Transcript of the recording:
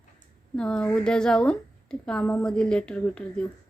उद्या जाऊन ते कामामध्ये लेटर बिटर देऊ.